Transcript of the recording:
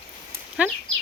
है ना।